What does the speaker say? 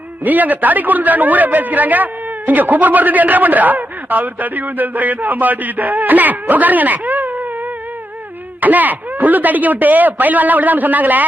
நீ அங்க தடி குடுந்தான்னு ஊரே பேசிக்கிறாங்க, இங்க குப்புறப்படுத்திட்டு என்ன பண்ற? அவர் தடி குந்தாங்க, நான் மாட்டிக்கிட்டேன். அண்ணே உட்காருங்க அண்ணே. அண்ணே, புல்லு தடிக்க விட்டு பயில்வான்லாம் விழுதான்னு சொன்னாங்களே.